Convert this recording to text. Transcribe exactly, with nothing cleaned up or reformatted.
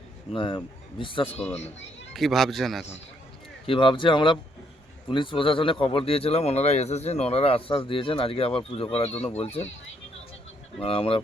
না, বিশ্বাস করবেন না। কি ভাবছেন এখন? কী ভাবছি, আমরা পুলিশ প্রশাসনে খবর দিয়েছিলাম, ওনারা এসেছেন, ওনারা আশ্বাস দিয়েছেন, আজকে আবার পুজো করার জন্য বলছেন। আমরা।